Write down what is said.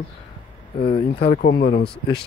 Interkomlarımız eşlik.